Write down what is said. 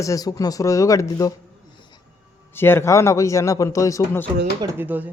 છે, સુખનો સૂરજ ઉગાડી દીધો. શેર ખાવાના પૈસા ન પણ તોય સુખનો સૂરજ ઉગાડી દીધો છે.